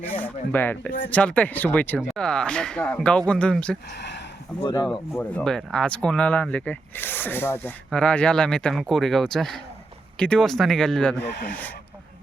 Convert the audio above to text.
बर बर, चालतंय, शुभेच्छा तुम्हाला. गाव कोणतं तुमचं? बर, आज कोणाला आणले काय? राजा. राजा आला मित्रांनो कोरेगावचा. किती वाजता निघाले दादा?